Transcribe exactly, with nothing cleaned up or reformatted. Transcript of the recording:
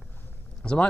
So my